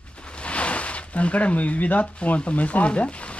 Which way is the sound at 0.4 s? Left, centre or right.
Left.